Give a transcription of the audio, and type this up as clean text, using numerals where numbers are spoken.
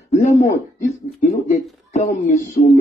Lemon, this, they tell me so.